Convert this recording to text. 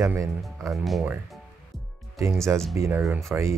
Scamming and more. Things has been around for